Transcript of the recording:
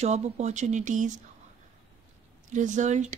Job opportunities, result.